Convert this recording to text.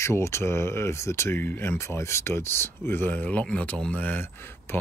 Shorter of the two M5 studs with a locknut on there,